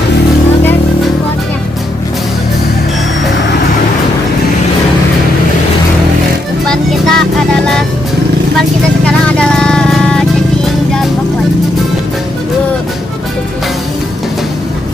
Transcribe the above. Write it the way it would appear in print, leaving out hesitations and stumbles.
Oke, spotnya. Umpan kita sekarang adalah cacing dan bakwan.